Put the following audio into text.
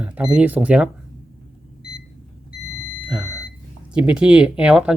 ตั้งไปที่ส่งเสียงครับ จิ้มไปที่ L ครับท่าน